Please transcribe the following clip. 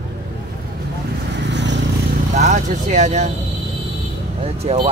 Đá ở trên xe nhá. Đấy, chiều.